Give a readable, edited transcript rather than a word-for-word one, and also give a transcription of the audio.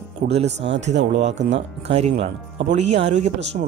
കൂടുതൽ സാധ്യത ഉളവാക്കുന്ന കാര്യങ്ങളാണ്. അപ്പോൾ ഈ ആരോഗ്യ പ്രശ്നം